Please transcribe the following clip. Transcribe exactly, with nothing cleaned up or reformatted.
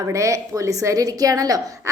അവിടെ പോലീസുകാരിരിക്കുകയാണല്ലോ.